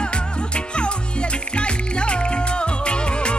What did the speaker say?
Oh yes, I know.